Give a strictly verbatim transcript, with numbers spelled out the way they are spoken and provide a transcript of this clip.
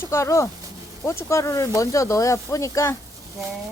고춧가루, 고춧가루를 먼저 넣어야 뿌니까. 네.